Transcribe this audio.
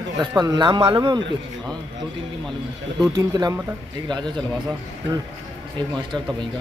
10-15 नाम मालूम है उनके? हाँ, 2-3 के मालूम है। 2-3 के नाम बता। एक राजा चलवासा, एक मास्टर तबई का।